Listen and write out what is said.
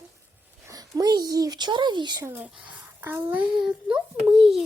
Ми її вчора вішали, але, ну, ми її.